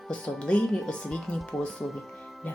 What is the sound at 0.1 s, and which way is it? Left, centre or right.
Speech, centre.